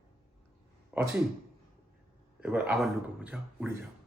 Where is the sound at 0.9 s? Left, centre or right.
Centre.